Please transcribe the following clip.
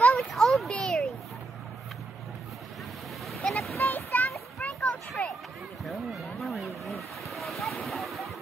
Go with old berry. Gonna play some sprinkle trick.